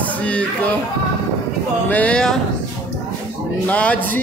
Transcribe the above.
Sica, Meia, Nadi.